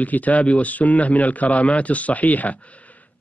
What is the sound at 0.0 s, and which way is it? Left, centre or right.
Speech, left.